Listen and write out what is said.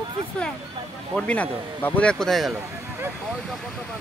পড়বি না তো? বাবু দেখ কোথায় গেল।